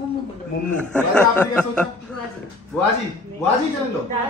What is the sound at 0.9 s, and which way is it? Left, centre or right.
Speech, centre.